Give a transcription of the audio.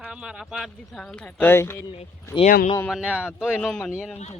અમારા પાડ દીધા આમ થાય. તોય. એમ નો મને, તોય નો મને એને એમ.